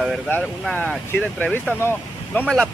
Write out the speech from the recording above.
Verdad, una chida entrevista, no me la